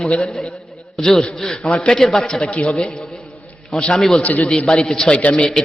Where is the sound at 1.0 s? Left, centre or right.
Centre.